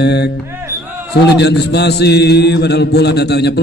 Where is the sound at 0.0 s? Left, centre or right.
Left.